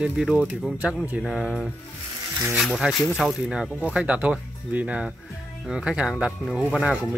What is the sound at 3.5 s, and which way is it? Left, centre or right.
Speech, centre.